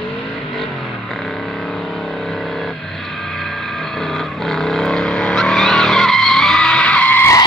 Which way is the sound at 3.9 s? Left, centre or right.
Centre.